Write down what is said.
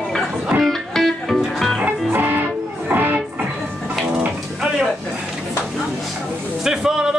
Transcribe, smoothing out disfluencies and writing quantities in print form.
Allez, hop. Stéphane.